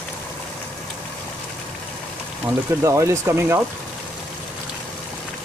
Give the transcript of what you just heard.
Now look at the oil is coming out.